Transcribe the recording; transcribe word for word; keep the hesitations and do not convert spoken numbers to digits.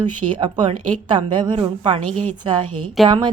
दिवशी आपण एक तांब्या भरून पाणी घ्यायचं आहे. त्यामध्ये.